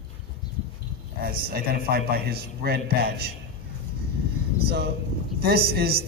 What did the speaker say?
As identified by his red badge. So this is